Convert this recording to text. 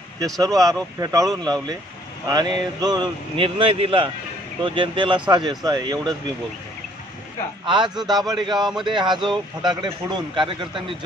ते सर्व आरोप फेटाळून लावले आणि जो निर्णय दिला तो जनतेला साजेसा आहे, एवढंच मी बोलतो. आज दाभाडी गावामध्ये हा जो फटाकडे फोडून कार्यकर्त्यांनी.